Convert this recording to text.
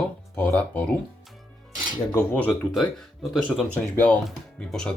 Poru. Jak go włożę tutaj, no to jeszcze tą część białą mi.